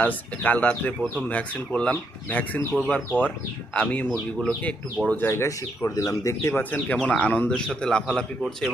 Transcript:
কাল রাত্রে প্রথম ভ্যাকসিন করলাম। ভ্যাকসিন করবার পর আমি মুরগিগুলোকে একটু বড় জায়গায় শিফট করে দিলাম। দেখতেই পাচ্ছেন কেমন আনন্দের সাথে লাফালাফি করছে।